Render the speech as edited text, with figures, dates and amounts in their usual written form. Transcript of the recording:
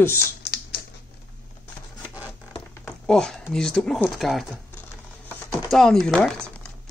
Dus. Oh, en hier zitten ook nog wat kaarten. Totaal niet verwacht.